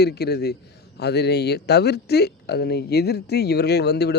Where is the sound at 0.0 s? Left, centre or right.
Left.